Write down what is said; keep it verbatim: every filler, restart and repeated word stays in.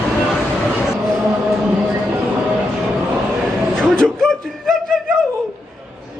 Çocuklar dinleniyor.